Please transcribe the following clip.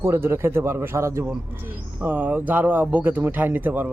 করে ধরে খেতে পারবে সারা জীবন, যার বুকে তুমি ঠাঁই নিতে পারবে।